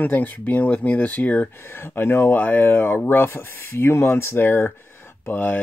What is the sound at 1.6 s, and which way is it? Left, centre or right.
Speech, left.